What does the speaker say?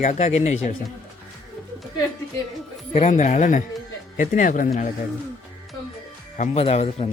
அக்காவுக்கு என்ன விசேஷம்? பிறந்த நாள் என்ன? எத்தனையாவது பிறந்த நாள் அக்காவுக்கு? 50வது பிறந்த.